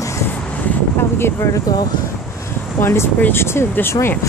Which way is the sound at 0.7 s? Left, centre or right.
Left.